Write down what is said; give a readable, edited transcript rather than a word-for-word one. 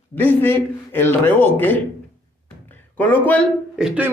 desde el revoque, con lo cual estoy